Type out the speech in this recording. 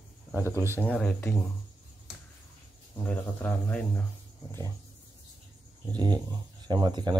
Ada tulisannya reading, nggak ada keterangan lain nah. Oke, jadi saya matikan.